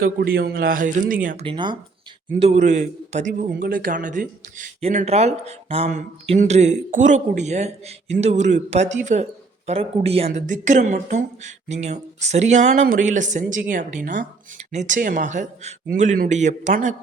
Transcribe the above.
இருக்கக்கூடியவங்களாக இருந்தீங்க அப்படின்னா இந்த ஒரு பதிவு உங்களுக்கானது. ஏனென்றால் நாம் இன்று கூறக்கூடிய இந்த ஒரு பதிவை வரக்கூடிய அந்த திக்ரை மட்டும் நீங்கள் சரியான முறையில் செஞ்சீங்க அப்படின்னா நிச்சயமாக உங்களினுடைய பண.